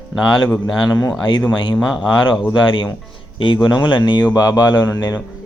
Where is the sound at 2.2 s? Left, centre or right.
Left.